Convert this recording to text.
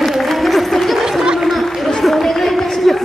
がとうございました。それではそのままよろしくお願いいたします。